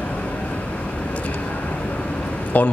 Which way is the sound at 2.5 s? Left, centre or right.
Left.